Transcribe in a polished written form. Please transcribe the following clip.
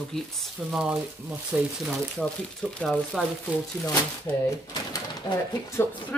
Nuggets for my tea tonight, so I picked up those. They were 49p. Picked up